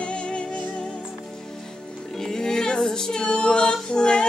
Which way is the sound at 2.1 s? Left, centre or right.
Centre.